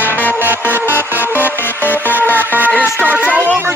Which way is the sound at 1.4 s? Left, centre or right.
Left.